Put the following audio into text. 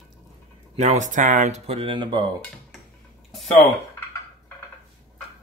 Now it's time to put it in the bowl. So,